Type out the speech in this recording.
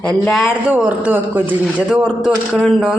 എല്ലാവരതും ഓർത്ത് വെക്കും, ജിഞ്ചത് ഓർത്ത് വെക്കണുണ്ടോ?